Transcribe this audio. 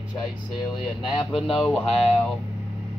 Chase Elliott, Napa Know How.